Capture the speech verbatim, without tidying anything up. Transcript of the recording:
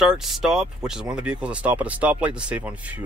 Start stop, which is one of the vehicles that stop at a stoplight to save on fuel.